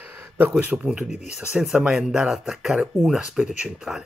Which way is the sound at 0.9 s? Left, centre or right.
Centre.